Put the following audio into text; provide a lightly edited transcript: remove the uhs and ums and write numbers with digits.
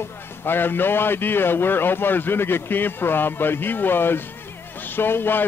I have no idea where Omar Zuniga came from, but he was so wide